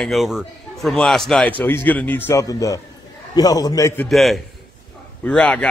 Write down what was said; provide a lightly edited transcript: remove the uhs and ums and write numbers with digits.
Hangover from last night, so he's going to need something to be able to make the day. We were out, guys.